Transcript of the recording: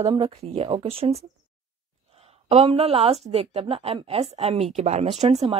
कदम रख रही है। ओके स्टूडेंट्स, अब हम ना लास्ट देखते हैं अपना MSME के बारे में। स्टूडेंट्स, हमारे।